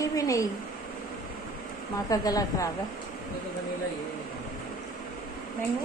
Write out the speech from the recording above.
भी नहीं, माँ का गला खराब है। ये तो वनीला ही है। मैंगो।